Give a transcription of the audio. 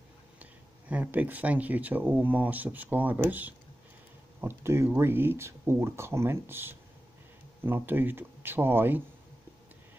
And a big thank you to all my subscribers. I do read all the comments and I do try.